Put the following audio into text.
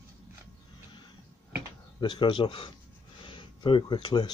This goes off very quickly.